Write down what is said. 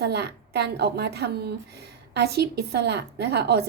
ระการออกมาทำ อาชีพอิสระนะคะออก